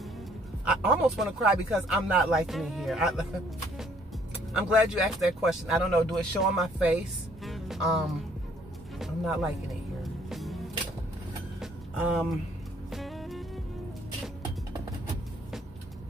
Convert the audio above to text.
I almost want to cry because I'm not liking it here. I'm glad you asked that question. I don't know. Do it show on my face? I'm not liking it here.